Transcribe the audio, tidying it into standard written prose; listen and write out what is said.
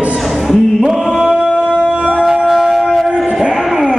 Mike Hammond.